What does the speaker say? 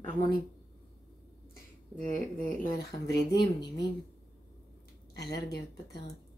ערמונים. ולא יהיה לכם ורידים, נימים, אלרגיות, פטרת.